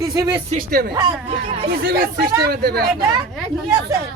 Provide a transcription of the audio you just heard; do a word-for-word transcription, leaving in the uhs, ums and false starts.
TCB সিস্টেমে, TCB সিস্টেমে দেবে। এটা নিয়েছে।